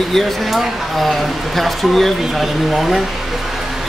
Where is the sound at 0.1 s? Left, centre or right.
Centre.